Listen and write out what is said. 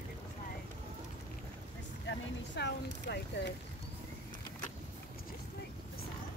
It was like, I mean, he sounds like a, just like the sound.